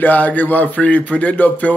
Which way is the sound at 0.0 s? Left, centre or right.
Left.